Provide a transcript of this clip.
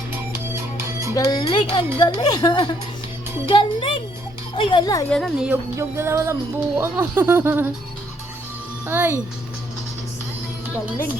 Galing, ang galing. Galing! Ay, ala, yan na, niyog-yog na naman ang buwang. Ay. Galing.